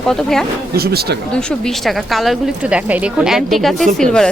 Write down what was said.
কত ভাইয়া? 220 টাকা। 220 টাকা। কালারগুলো একটু দেখাই, দেখুন অ্যান্টিক আছে, সিলভার।